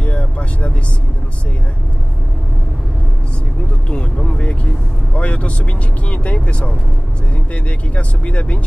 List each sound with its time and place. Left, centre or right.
0.0 s vehicle: left
3.9 s a sound: centre
5.1 s vehicle: left
7.5 s speech: left